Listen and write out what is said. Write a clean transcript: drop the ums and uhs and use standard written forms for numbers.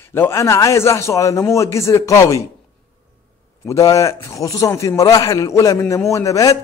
لو أنا عايز أحصل على نمو جذري قوي، وده خصوصا في المراحل الأولى من نمو النبات.